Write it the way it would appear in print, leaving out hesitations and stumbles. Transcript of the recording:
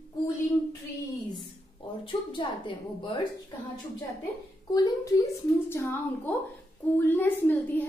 Cooling trees, और छुप जाते हैं वो बर्ड्स। कहाँ छुप जाते हैं? Cooling trees means जहां उनको कूलनेस मिलती है।